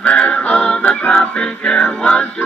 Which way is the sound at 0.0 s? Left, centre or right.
Left.